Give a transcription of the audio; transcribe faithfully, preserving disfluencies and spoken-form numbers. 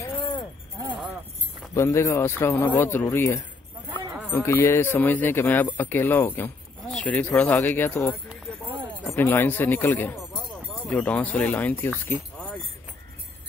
बंदे का आसरा होना बहुत ज़रूरी है, क्योंकि ये समझते हैं कि मैं अब अकेला हो गया हूँ। शरीफ थोड़ा सा आगे गया तो अपनी लाइन से निकल गया, जो डांस वाली लाइन थी उसकी।